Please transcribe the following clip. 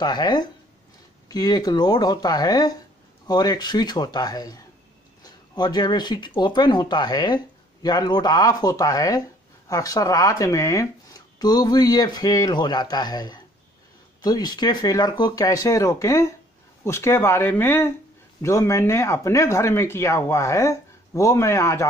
है कि एक लोड होता है और एक स्विच होता है, और जब ये स्विच ओपन होता है या लोड ऑफ होता है अक्सर रात में, तो भी ये फेल हो जाता है। तो इसके फेलर को कैसे रोकें उसके बारे में जो मैंने अपने घर में किया हुआ है वो मैं आज।